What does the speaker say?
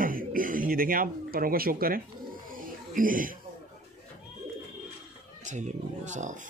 ये देखें आप, परों का शौक करें। सही है, साफ।